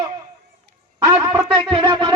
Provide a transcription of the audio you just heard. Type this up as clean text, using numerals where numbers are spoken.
आज प्रत्येक खेड्यापाड्या।